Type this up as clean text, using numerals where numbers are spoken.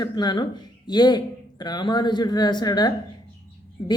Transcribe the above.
చెప్తున్నాను. ఏ రామానుజుడు రాశాడా, బి.